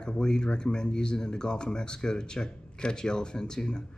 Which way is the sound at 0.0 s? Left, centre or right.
Centre.